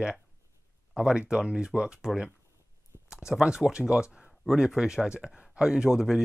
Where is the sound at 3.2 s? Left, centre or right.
Centre.